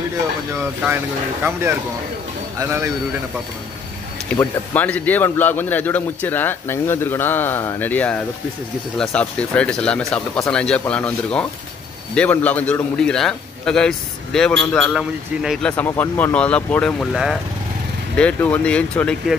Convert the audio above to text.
Video கொஞ்சம் எனக்கு கொஞ்சம் காமெடியாக இருக்கும், அதனால இவர் வீடியோ நான் பார்ப்பேன். இப்போ பாண்டிச்சேரி டே 1 பிளாக் வந்து நான் இதோட முடிச்சிடறேன். நான் எங்கே வந்திருக்கேன்னா நிறைய ஏதோ பீசஸ் கீசஸ் எல்லாம் சாப்பிட்டு ஃப்ரைட் ரைஸ் எல்லாமே சாப்பிட்டு பசங்களை என்ஜாய் பண்ணலான்னு வந்திருக்கோம். டே 1 பிளாக் வந்து இதோட முடிக்கிறேன். கைஸ், டே 1 வந்து எல்லாம் முடிஞ்சிச்சு. நைட்லாம் செம்ம ஃபன் பண்ணோம், அதெல்லாம் போடவே முடியல. டே 2 வந்து ஏஞ்சோடனே கீழே.